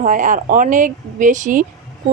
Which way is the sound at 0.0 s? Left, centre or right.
Right.